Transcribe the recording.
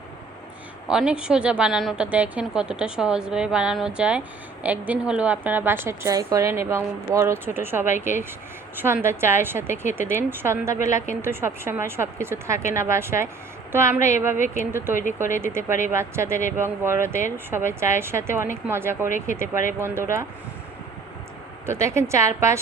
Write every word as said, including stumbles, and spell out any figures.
অনেক সোজা বানানোটা, দেখেন কতটা সহজভাবে বানানো যায়। একদিন হলেও আপনারা বাসায় ট্রাই করেন এবং বড় ছোট সবাইকে সন্ধ্যা চায়ের সাথে খেতে দিন। সন্ধ্যাবেলা কিন্তু সবসময় সব কিছু থাকে না বাসায়, তো আমরা এভাবে কিন্তু তৈরি করে দিতে পারি বাচ্চাদের এবং বড়দের, সবাই চায়ের সাথে অনেক মজা করে খেতে পারে বন্ধুরা। তো দেখেন চারপাশ।